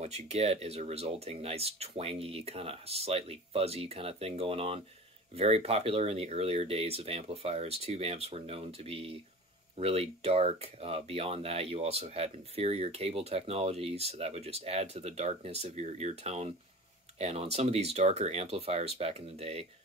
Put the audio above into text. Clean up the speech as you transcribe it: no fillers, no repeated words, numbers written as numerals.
What you get is a resulting nice twangy, kind of slightly fuzzy kind of thing going on. Very popular in the earlier days of amplifiers. Tube amps were known to be really dark. Beyond that, you also had inferior cable technologies, so that would just add to the darkness of your tone. And on some of these darker amplifiers back in the day,